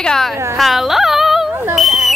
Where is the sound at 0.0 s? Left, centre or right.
Centre.